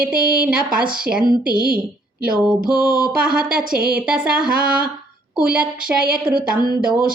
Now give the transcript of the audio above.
తేన పశ్యంతి లోభోపహత చేతసః కులక్షయకృతం.